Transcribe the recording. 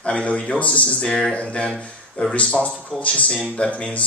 Amyloidosis is there, and then a response to colchicine, that means